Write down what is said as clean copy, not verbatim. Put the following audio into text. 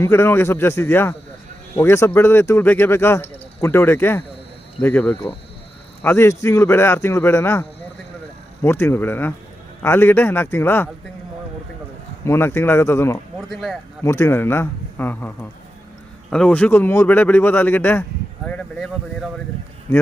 ನಿಮ್ಮ ಕಡೆನೂ ಹೊಗೆ ಸೊಪ್ಪು ಜಾಸ್ತಿ ಇದೆಯಾ? ಹೊಗೆ ಸೊಪ್ಪು ಬೆಳೆದ್ರೆ ಎತ್ತುಗಳು ಬೇಕೇ ಬೇಕಾ? ಕುಂಟೆ ಹೊಡಿಯೋಕ್ಕೆ ಬೇಕೇ ಬೇಕು. ಅದು ಎಷ್ಟು ತಿಂಗಳು ಬೆಳೆ? 6 ತಿಂಗಳು ಬೆಳೆನಾ? 3 ತಿಂಗಳು ಬೆಳೆ. 3 ತಿಂಗಳು ಬೆಳೆನಾ? ಆಲೂಗೆಡ್ಡೆ 4 ತಿಂಗಳಾ? 3 ತಿಂಗಳು. 3-4 ತಿಂಗಳಾಗುತ್ತೆ ಅದನ್ನು. 3 ತಿಂಗಳೇ. 3 ತಿಂಗಳೇನಾ? ಹಾಂ ಹಾಂ ಹಾಂ. ಅಂದರೆ ವರ್ಷಕ್ಕೊಂದು 3 ಬೆಳೆ ಬೆಳಿಬೋದು ಆಲೂಗೆಡ್ಡೆ? ಆಲೂಗಡ್ಡೆ ಬೆಳೆಯಬಹುದು ನೀರಾವರಿ ಇದ್ರೆ.